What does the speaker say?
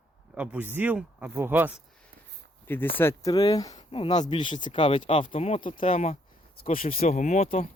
Або ЗІЛ, або ГАЗ 53. Ну, нас більше цікавить авто-мото тема. Скоріше всього, мото.